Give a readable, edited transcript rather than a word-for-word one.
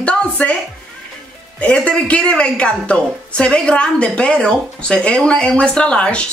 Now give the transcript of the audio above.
Entonces, este bikini me encantó. Se ve grande, pero es un extra large.